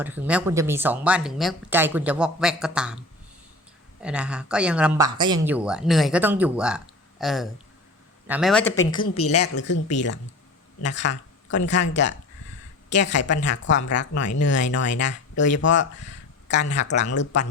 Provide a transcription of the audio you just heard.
ถึงแม้คุณจะมีสองบ้านถึงแม้ใจคุณจะวอกแวกก็ตาม นะคะก็ยังลำบากก็ยังอยู่อ่ะเหนื่อยก็ต้องอยู่อ่ะ นะไม่ว่าจะเป็นครึ่งปีแรกหรือครึ่งปีหลัง นะคะ ค่อนข้างจะ แก้ไขปัญหาความรักหน่อยเหนื่อยหน่อยนะโดยเฉพาะ การหักหลังหรือปั่น